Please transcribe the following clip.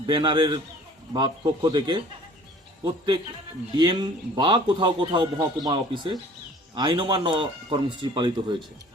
ব্যানারের বা পক্ষ থেকে প্রত্যেক ডিএম বা কোথাও কোথাও মহকুমা অফিসে আইন অমান্য কর্মসূচি পালিত হয়েছে।